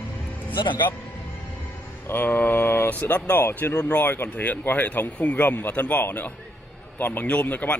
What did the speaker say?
Rất đẳng cấp. Sự đắt đỏ trên Rolls Royce còn thể hiện qua hệ thống khung gầm và thân vỏ nữa. Toàn bằng nhôm thôi các bạn.